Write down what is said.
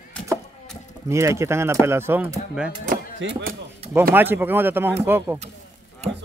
Mira, aquí están en la pelazón, ¿ves? ¿Sí? Vos, Machi, ¿por qué no te tomas un coco?